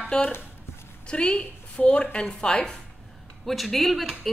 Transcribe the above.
Chapter 3, 4 and 5, which deal with